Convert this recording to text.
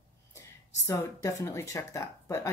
So definitely check that. But I